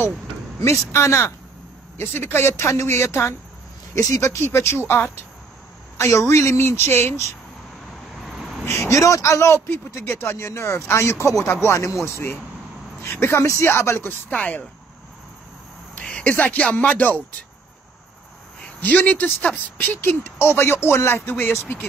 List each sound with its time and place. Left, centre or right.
0.6 s speech: left
5.9 s speech: left
8.2 s a sound: centre
8.6 s speech: left
14.3 s speech: centre
16.0 s speech: centre
18.8 s speech: left